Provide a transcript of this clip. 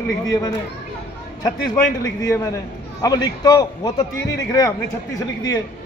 लिख दिए मैंने, 36 पॉइंट लिख दिए मैंने। अब लिख तो वो तो 3 ही लिख रहे हैं, हमने 36 लिख दिए।